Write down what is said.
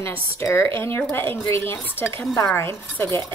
Gonna stir in your wet ingredients to combine. So get